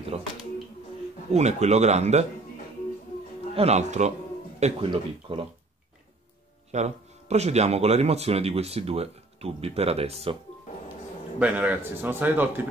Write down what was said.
Uno è quello grande e un altro è quello piccolo. Chiaro? Procediamo con la rimozione di questi due tubi per adesso. Bene ragazzi, sono stati tolti.